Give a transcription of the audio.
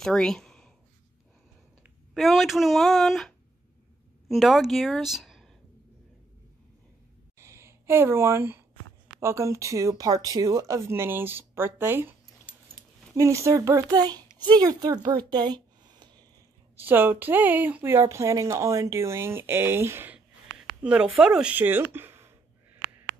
3. But you're only 21 in dog years. Hey everyone, welcome to part 2 of Minnie's birthday. Minnie's third birthday? Is it your third birthday? So today we are planning on doing a little photo shoot.